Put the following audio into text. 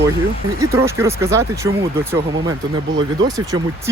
І трошки розказати, чому до цього моменту не було відосів, чому.